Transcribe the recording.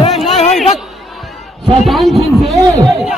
शैतान सिंह से।